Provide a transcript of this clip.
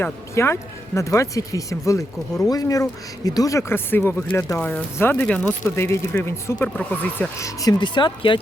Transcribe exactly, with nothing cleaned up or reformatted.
п'ять на двадцять вісім великого розміру і дуже красиво виглядає. За дев'яносто дев'ять гривень. Супер пропозиція. сімдесят п'ять.